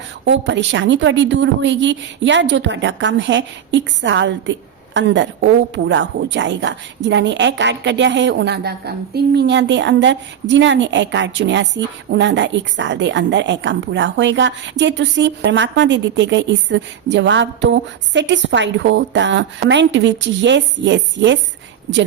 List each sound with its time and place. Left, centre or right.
0.3 s a woman's voice: right